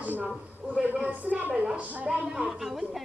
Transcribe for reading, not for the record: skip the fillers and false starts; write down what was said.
Jinan û veguhestina belaş DEM Partî tê.